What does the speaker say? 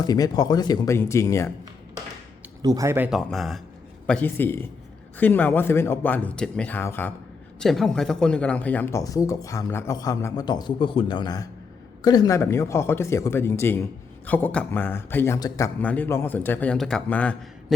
ศีเมษพอเขาจะเสียคุณไปจริงๆเนี่ย ดูไพ่ใบต่อมาใบที่ 4 ขึ้นมาว่า Seven of Wands หรือ 7 ไม้เท้าครับเห็นภาพของใครสักคนหนึ่งกำลังพยายามต่อสู้กับความรักเอาความรักมาต่อสู้เพื่อคุณแล้วนะ ก็เลยทำนายแบบนี้ว่าพอเขาจะเสียคุณไปจริง ๆ เขาก็กลับมาพยายามจะกลับมาเรียกร้องความสนใจพยายามจะกลับมาใน